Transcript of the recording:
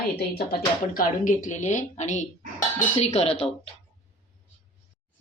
इथे ही चपाती आपण काढून घेतलेली आहे आणि दुसरी करत आहोत.